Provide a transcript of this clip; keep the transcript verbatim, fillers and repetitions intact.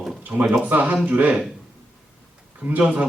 정말 역사 한 줄에 금전사.